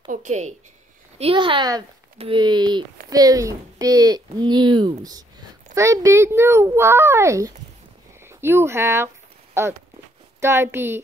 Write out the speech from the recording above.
Okay, you have very, very big news. Very big news, why? You have a diabetes.